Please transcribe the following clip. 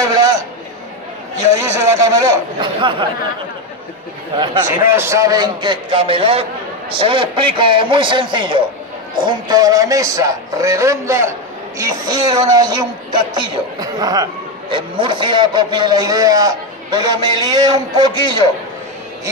Y allí se da Camelot. Si no saben qué es Camelot, se lo explico muy sencillo. Junto a la mesa redonda hicieron allí un castillo. En Murcia copié la idea, pero me lié un poquillo.